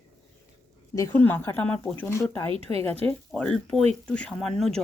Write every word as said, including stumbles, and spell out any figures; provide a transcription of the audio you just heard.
দেখুন মাখাটা আমার প্রচণ্ড টাইট হয়ে গেছে, অল্প একটু সামান্য জল।